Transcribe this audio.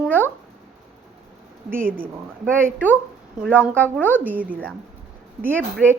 গুঁড়ো দিয়ে দিব। এবার একটু লঙ্কা গুঁড়ো দিয়ে দিলাম। দিয়ে ব্রেড।